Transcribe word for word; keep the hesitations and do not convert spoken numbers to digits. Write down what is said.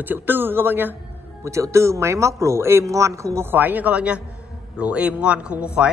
Triệu tư các bác nhá. Một triệu tư, máy móc lổ êm ngon không có khói nha các bác nhá. Lổ êm ngon không có khói.